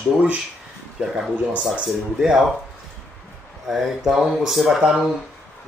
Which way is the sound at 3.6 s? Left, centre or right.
Centre.